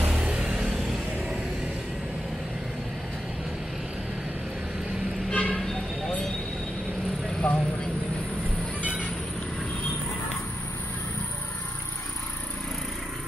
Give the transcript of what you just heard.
Ôi, con này.